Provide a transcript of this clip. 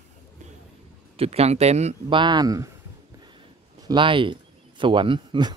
จุดกางเต็นท์บ้าน ไร่สวน